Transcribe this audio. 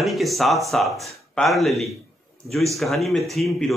के साथ साथ पैरेलली जो इस कहानी में थीम।